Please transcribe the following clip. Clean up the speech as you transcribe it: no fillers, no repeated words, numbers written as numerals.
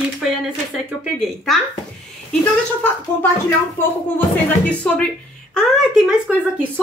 E foi a necessaire que eu peguei, tá? Então deixa eu compartilhar um pouco com vocês aqui sobre... Ah, tem mais coisas aqui.